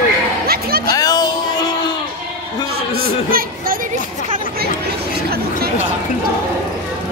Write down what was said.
Ayo.